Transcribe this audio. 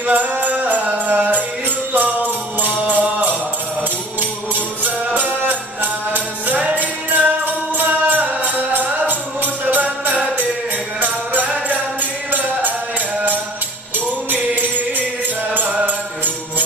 Ilaha illallah. Abu Saban Sayyidina Umar, Abu Saban mate kerang rajam di bahaya. Umi Saban.